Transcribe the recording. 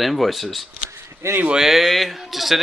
Invoices. Anyway, just.